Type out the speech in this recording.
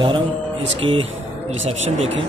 जा रहा हूँ, इसकी रिसेप्शन देखें।